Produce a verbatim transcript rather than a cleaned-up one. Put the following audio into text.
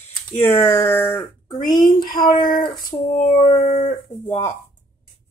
Your green powder for wa-